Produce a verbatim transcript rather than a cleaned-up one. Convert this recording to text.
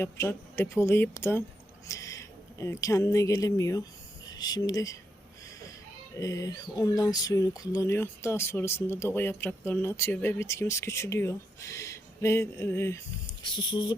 Yaprak depolayıp da kendine gelemiyor. Şimdi ondan suyunu kullanıyor. Daha sonrasında da o yapraklarını atıyor ve bitkimiz küçülüyor. Ve susuzluk.